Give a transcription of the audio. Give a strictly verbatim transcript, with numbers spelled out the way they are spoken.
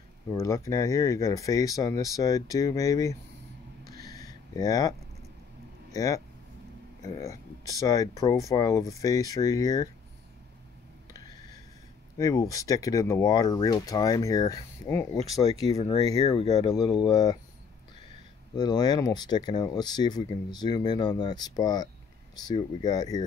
We're looking at here, you got a face on this side too, maybe. Yeah, yeah. Uh, side profile of a face right here. Maybe we'll stick it in the water real time here. Oh, it looks like even right here we got a little uh, little animal sticking out. Let's see if we can zoom in on that spot. See what we got here.